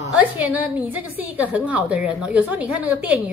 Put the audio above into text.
而且呢，你这个是一个很好的人哦。有时候你看那个电影。